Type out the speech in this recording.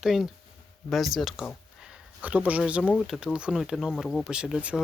Без дзеркал. Хто бажає замовити, телефонуйте, номер в описі до цього.